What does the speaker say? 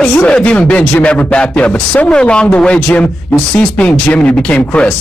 You may have even been Jim Everett back there, but somewhere along the way, Jim, you ceased being Jim and you became Chris.